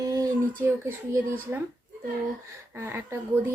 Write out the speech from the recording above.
নিচে ওকে শুইয়ে দিয়েছিলাম। তো একটা গদি।